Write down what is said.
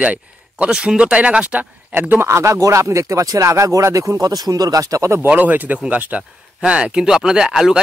যায়। কত সুন্দর তাই না গাছটা, একদম আগা গোড়া আপনি দেখতে পাচ্ছেন, আগা গোড়া দেখুন কত সুন্দর গাছটা, কত বড় হয়েছে দেখুন গাছটা। হ্যাঁ, কিন্তু আপনাদের আলু গাছ।